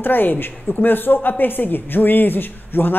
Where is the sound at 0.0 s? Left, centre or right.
Left.